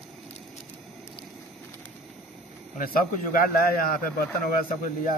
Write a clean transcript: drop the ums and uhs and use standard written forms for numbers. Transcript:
मैंने सब कुछ जुगाड़ लाया, यहाँ पे बर्तन वगैरह सब कुछ लिया।